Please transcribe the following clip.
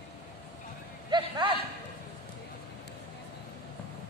Yes, man.